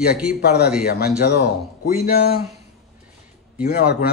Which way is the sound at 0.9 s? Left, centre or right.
Left.